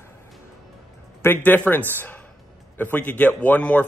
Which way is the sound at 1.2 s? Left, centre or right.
Left.